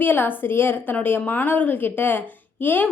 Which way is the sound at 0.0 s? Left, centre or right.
Left.